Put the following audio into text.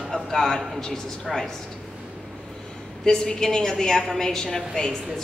Of God in Jesus Christ. This beginning of the affirmation of faith is